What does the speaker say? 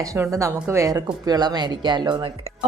കൊണ്ട് നമുക്ക് വേറെ കുപ്പിവെള്ളം മേടിക്കാമല്ലോ എന്നൊക്കെ.